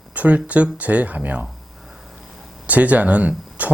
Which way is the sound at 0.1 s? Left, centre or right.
Right.